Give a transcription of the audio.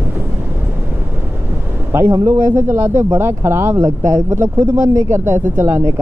भाई हम लोग ऐसे चलाते हैं बड़ा ख़राब लगता है, मतलब खुद मन नहीं करता ऐसे चलाने का।